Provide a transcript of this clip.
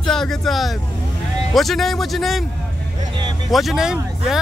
Time, good time. What's your name? What's your name? What's your name? Yeah?